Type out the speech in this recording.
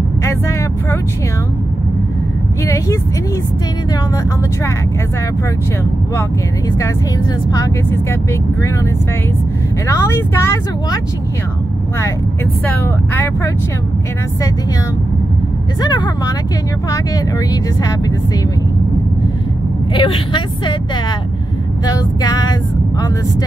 As I approach him, you know, he's standing there on the track as I approach him, walking, and he's got his hands in his pockets, he's got a big grin on his face, and all these guys are watching him. Like, and so I approach him and I said to him, "Is that a harmonica in your pocket, or are you just happy to see me?" And when I said that, those guys on the